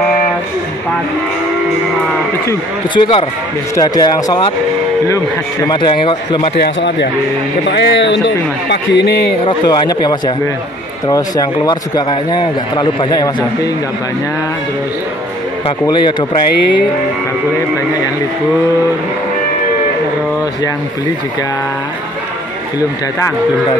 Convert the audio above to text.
4, 5, 7. 7 ekor. Sudah ada yang sold out? Belum ada. Belum ada yang sold out ya. Ketoknya untuk sepi, Mas. Pagi ini rodo anyep ya, Mas, ya. Terus yang keluar juga kayaknya nggak terlalu banyak ya, Mas, ya. Tapi nggak banyak, terus bakule ya do prei. Bakule banyak yang libur. Terus yang beli juga belum datang. Belum.